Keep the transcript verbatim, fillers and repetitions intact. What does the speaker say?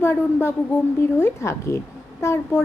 নিবারণবাবু গম্ভীর হয়ে থাকেন। তারপর।